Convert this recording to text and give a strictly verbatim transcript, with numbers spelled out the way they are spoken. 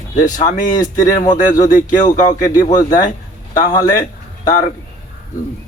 যে স্বামী স্ত্রীর মধ্যে যদি কেউ কাউকে ডিভোর্স দেয়, তাহলে তার।